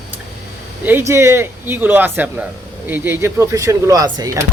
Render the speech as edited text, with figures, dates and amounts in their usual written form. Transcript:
এই যে ইগুলো আছে আপনার, এই যে প্রফেশনগুলো আছে।